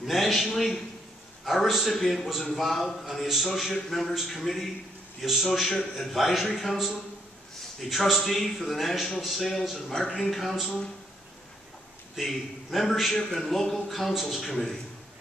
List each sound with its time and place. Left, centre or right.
0.0 s a man's voice: centre
12.2 s a man's voice: centre
13.1 s a man's voice: centre